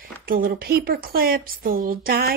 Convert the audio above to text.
The little paper clips, the little die.